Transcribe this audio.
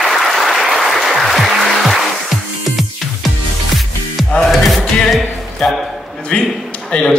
Heb je verkering? Ja. Met wie? Elout.